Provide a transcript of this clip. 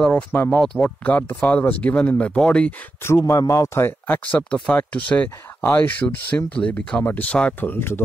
Of my mouth, what God the Father has given in my body, through my mouth I accept the fact to say I should simply become a disciple to the